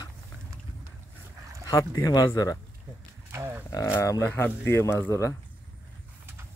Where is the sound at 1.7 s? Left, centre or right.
Left.